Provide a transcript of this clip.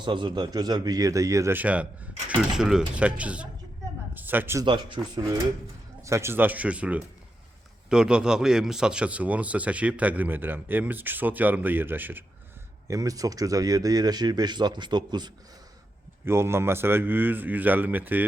Masazırda gözəl bir yerdə yerləşən kürsülü 8 daş kürsülü, 8 daş kürsülü 4 otaqlı evimiz satışa çıxıb. Onu sizə çəkib təqdim edirəm. Evimiz 2 sot yarımda yerləşir. Evimiz çox gözəl yerdə yerləşir. 569 yolla məsafə 100-150 metr.